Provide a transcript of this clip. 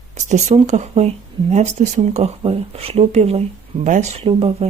В стосунках ви, не в стосунках ви, в шлюбі ви, без шлюба ви.